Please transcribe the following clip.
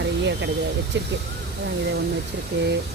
நிறைய கிடைக்குது வச்சிருக்கு. அதான் இதை ஒன்று வச்சிருக்கு.